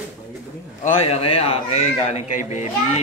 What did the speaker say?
Oy, are, akin. Galing kay baby.